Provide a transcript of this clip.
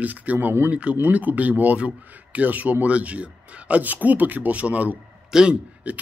Que têm um único bem imóvel, que é a sua moradia. A desculpa que Bolsonaro tem é que